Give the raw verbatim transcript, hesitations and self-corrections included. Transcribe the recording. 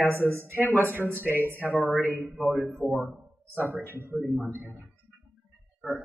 Passes, ten Western states have already voted for suffrage, including Montana. Or